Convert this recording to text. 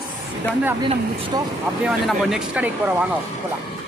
இதை வந்து அப்படியே நம்ம முடிச்சிட்டோம். அப்படியே வந்து நம்ம நெக்ஸ்ட் கடைக்கு போகிறோம், வாங்க போகலாம்.